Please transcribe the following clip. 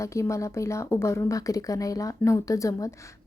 की मला पहिला उभारून भाकरी करायला नव्हतं जमत.